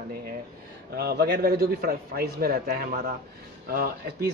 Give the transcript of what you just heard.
हैं वगैरह वगैरह जो भी फ्राइज़ में रहता है हमारा। पीस।